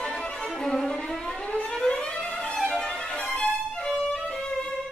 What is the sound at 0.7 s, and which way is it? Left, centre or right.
Violin, centre.